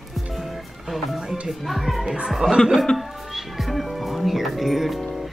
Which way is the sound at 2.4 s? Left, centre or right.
Right.